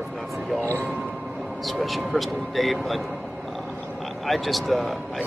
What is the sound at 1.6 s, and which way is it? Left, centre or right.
Speech, centre.